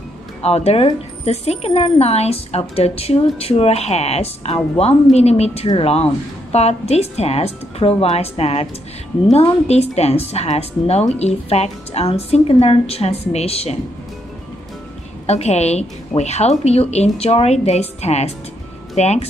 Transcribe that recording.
Although the signal lines of the two tool heads are 1 mm long, but this test provides that long distance has no effect on signal transmission. Okay, we hope you enjoy this test. Thanks.